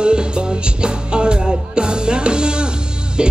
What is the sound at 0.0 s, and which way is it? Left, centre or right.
Music, right.